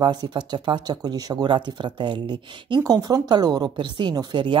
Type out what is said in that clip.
Trovarsi faccia a faccia con gli sciagurati fratelli. In confronto a loro, persino Ferial.